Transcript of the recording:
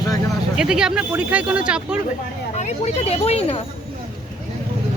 এতে কি আপনার পরীক্ষায় কোনো চাপ পড়বে? আমি পরীক্ষা দেবোই না।